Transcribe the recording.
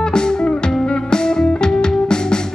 (no speech)